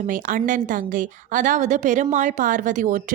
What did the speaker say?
அண்ணன் தங்கை, அதாவது பெருமாள் பார்வதி.